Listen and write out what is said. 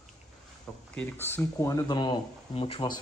Ele com 5 anos dando uma motivação.